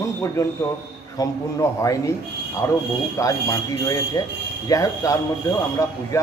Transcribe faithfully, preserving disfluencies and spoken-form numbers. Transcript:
এখন পর্যন্ত সম্পূর্ণ হয়নি, আরও বহু কাজ বাকি রয়েছে। যাই হোক, তার মধ্যেও আমরা পূজা।